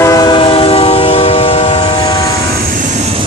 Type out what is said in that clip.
(no speech)